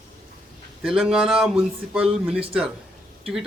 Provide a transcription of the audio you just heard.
Telangana municipal minister tweet.